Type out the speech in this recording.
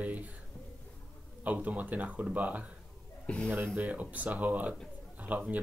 Jejich automaty na chodbách, měly by obsahovat hlavně.